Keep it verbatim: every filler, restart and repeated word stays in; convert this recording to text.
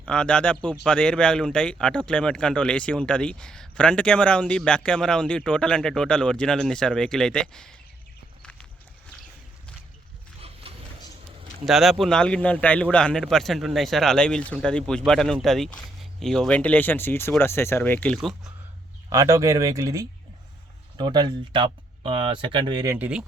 దాదాపు పది ఎయిర్ బ్యాగులు ఉంటాయి. Auto climate control AC ఉంటుంది. ఫ్రంట్ కెమెరా ఉంది, బ్యాక్ కెమెరా ఉంది. టోటల్ అంటే టోటల్ ఒరిజినల్ ఉంది సార్ వెహికల్ అయితే. దాదాపు నాలుగు నాలుగు టైర్లు కూడా హండ్రెడ్ పర్సెంట్ ఉన్నాయి sir. Alloy wheels ఉంటుంది, పుష్ బటన్ ఉంటుంది. ఇక వెంటిలేషన్ సీట్స్ కూడా వస్తాయి సార్ వెహికల్కు. Auto gear vehicle ఇది. Total top second variant ఇది.